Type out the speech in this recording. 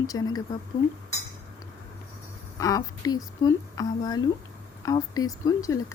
శనగపప్పు, half tea spoon ఆవాలు, half tea spoon జీలకర్ర.